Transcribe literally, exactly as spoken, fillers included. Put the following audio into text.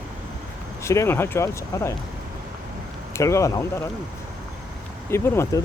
실행을 할 줄 알아야 결과가 나온다라는 겁니다. 입으로만.